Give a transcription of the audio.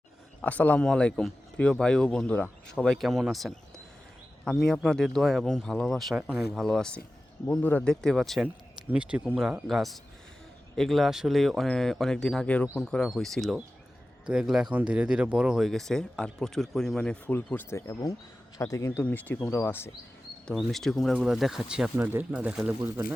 আসসালামু আলাইকুম প্রিয় ভাই ও বন্ধুরা, সবাই কেমন আছেন? আমি আপনাদের দয়া এবং ভালোবাসায় অনেক ভালো আছি। বন্ধুরা, দেখতে পাচ্ছেন মিষ্টি কুমড়া গাছ। এগুলা আসলে অনেক দিন আগে রোপণ করা হয়েছিল, তো এগুলা এখন ধীরে ধীরে বড় হয়ে গেছে আর প্রচুর পরিমাণে ফুল ফুটছে এবং সাথে কিন্তু মিষ্টি কুমড়াও আছে। তো মিষ্টি কুমড়াগুলো দেখাচ্ছি আপনাদের, না দেখালে বুঝবেন না।